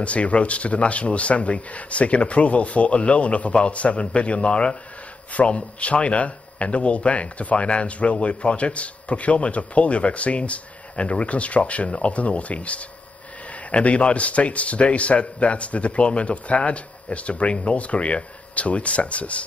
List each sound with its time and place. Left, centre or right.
0.0 s a man's voice: left